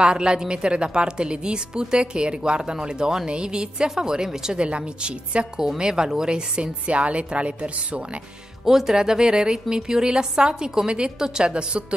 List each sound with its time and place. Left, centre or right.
0.0 s a woman's voice: right
4.6 s a woman's voice: right
8.6 s a woman's voice: centre